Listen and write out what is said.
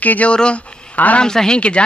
के जोरो। आराम से हिंक जा।